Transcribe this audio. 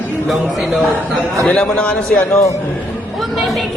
Long silog. Dila mo ng ano si ano. Oh, may.